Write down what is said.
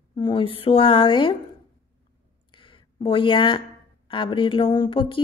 Muy suave. Voy a abrirlo un poquito.